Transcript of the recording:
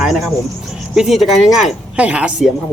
นะครับผมวิธีจัดการง่ายๆ ให้หาเสียมครับ